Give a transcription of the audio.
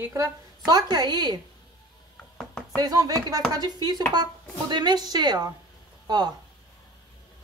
Só que aí, vocês vão ver que vai ficar difícil pra poder mexer, ó. Ó.